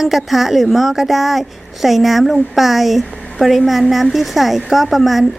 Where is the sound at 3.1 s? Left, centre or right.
Centre.